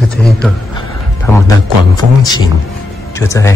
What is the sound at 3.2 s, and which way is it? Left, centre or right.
Speech, centre.